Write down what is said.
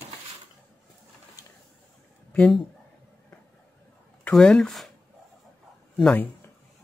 Pin 12, 9.